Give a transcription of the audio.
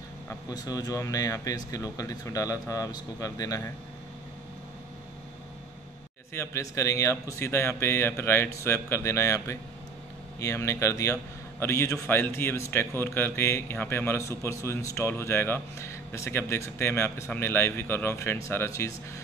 आपको इसको जो हमने यहाँ पे इसके लोकल डिस्क में डाला था, आप इसको कर देना है। जैसे ही आप प्रेस करेंगे आपको सीधा यहाँ पे राइट स्वैप कर देना है। यहाँ पे ये हमने कर दिया और ये जो फाइल थी अब स्टैक ओवर करके यहाँ पे हमारा सुपर सू इंस्टॉल हो जाएगा। जैसे कि आप देख सकते हैं मैं आपके सामने लाइव भी कर रहा हूँ फ्रेंड्स सारा चीज़।